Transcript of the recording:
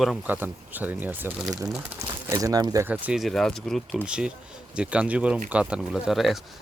কাতান শাড়ি নিয়ে আসছি আপনাদের জন্য। এই জন্য আমি দেখাচ্ছি যে রাজগুরু তুলসীর যে কাঞ্জিবরম কাতানগুলো, যারা